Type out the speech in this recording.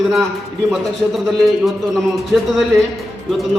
ದಿನ ಇಡೀ ಮತಕ್ಷೇತ್ರದಲ್ಲಿ ಇವತ್ತು ನಮ್ಮ ಕ್ಷೇತ್ರದಲ್ಲಿ ಇವತ್ತೊಂದು.